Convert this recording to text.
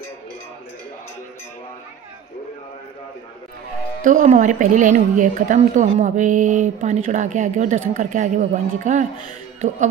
तो अब हमारी पहली लाइन हुई है ख़त्म। तो हम वहाँ पे पानी चढ़ा के आ गए और दर्शन करके आ गए भगवान जी का। तो अब।